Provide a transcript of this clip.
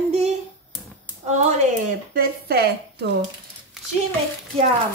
Quindi, ole, perfetto. Ci mettiamo.